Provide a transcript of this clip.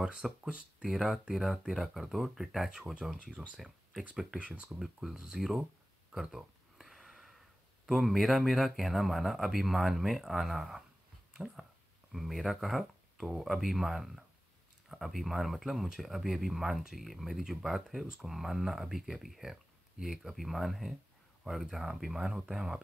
और सब कुछ तेरा तेरा तेरा कर दो, डिटैच हो जाओ उन चीज़ों से, एक्सपेक्टेशंस को बिल्कुल ज़ीरो कर दो। तो मेरा मेरा कहना माना अभिमान में आना, है ना। मेरा कहा तो अभिमान, अभिमान मतलब मुझे अभी अभी मान चाहिए, मेरी जो बात है उसको मानना अभी के अभी है, ये एक अभिमान है। और जहाँ अभिमान होता है वहाँ।